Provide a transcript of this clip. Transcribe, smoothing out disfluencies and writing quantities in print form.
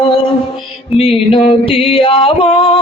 মিনতি আমার।